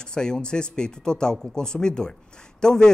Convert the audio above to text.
Isso aí é um desrespeito total com o consumidor. Então veja.